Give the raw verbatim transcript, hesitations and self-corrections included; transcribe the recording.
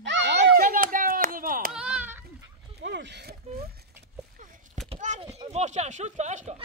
آه چرا دروازه بان. محکم شوت کن اشکا.